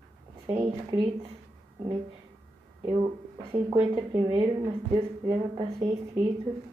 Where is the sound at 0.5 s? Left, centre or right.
Centre.